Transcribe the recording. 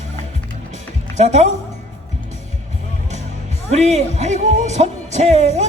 자, 다음 우리 아이고 선채은.